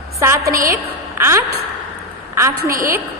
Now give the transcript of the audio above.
7 ને 1 8, 8 ને 1.